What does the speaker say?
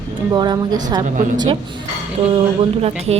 বর আমাকে সার্ভ করছে। তো বন্ধুরা খেয়ে।